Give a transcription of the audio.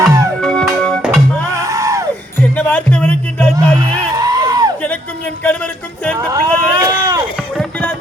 என்ன வார்த்தை உரைக்கின்றாய் தாயே? எனக்கும் என் கணவருக்கும் சேர்ந்த பிள்ளையே உனக்கு நான்.